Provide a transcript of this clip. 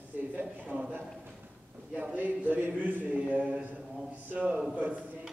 C'est fait, je suis content. Regardez, vous avez vu, on vit ça au quotidien.